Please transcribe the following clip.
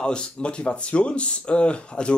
Aus Motivations also.